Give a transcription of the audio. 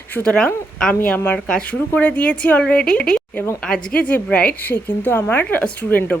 সুতরাং আমি আমার কাজ শুরু করে দিয়েছি অলরেডি, এবং আজকে যে ব্রাইড সে কিন্তু আমার স্টুডেন্টও।